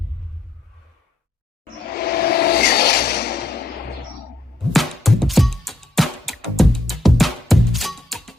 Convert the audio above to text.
(no speech)